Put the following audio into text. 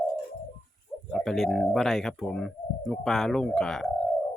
เอาไปเล่นบ่ได้ครับผม นกป่าลงก็